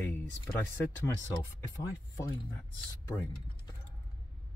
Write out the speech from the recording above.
But I said to myself, if I find that spring.